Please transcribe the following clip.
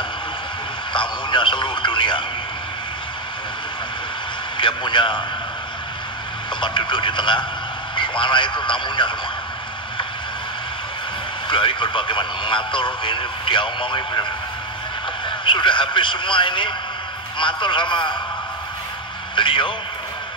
Tamunya seluruh dunia. Dia punya tempat duduk di tengah, sana itu tamunya semua. Dari berbagai macam mengatur ini dia omongin. Sudah habis semua ini, matur sama beliau.